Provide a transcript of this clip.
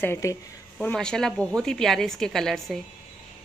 Set है और माशाल्लाह बहुत ही प्यारे इसके कलर्स हैं।